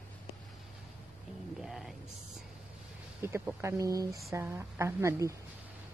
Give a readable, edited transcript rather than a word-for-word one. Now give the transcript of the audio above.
Ayan guys. Dito po kami sa Ahmadi.